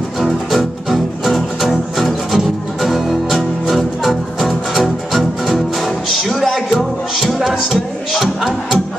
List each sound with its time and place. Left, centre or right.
0.2 s music: centre